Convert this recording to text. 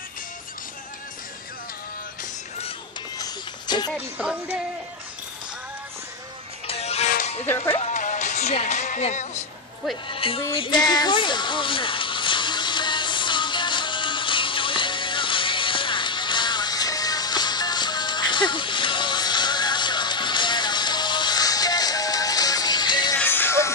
Hold on. Is it recording? Yeah. Wait. We danced all night.